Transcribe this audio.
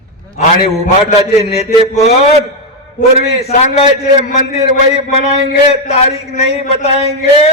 आणि उबाठाचे नेते पण पूर्वी सांगायचे, "मंदिर वही बनाएंगे, तारीख नहीं बताएंगे."